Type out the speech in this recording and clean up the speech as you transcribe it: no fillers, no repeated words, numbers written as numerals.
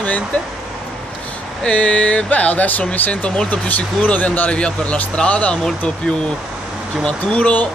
E beh, adesso mi sento molto più sicuro di andare via per la strada, molto più maturo.